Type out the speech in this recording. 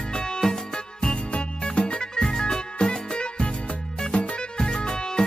(no speech)